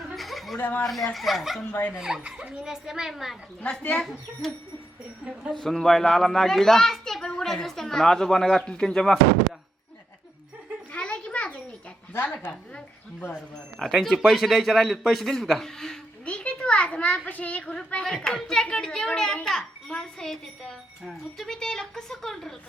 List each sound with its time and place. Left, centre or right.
0.1 s chuckle: centre
0.6 s a woman's voice: left
1.1 s a woman's voice: centre
3.6 s a child's voice: centre
5.2 s a woman's voice: centre
5.5 s a child's voice: centre
10.9 s a sound: centre
12.2 s a woman's voice: left
13.7 s a man's voice: centre
21.4 s a child's voice: centre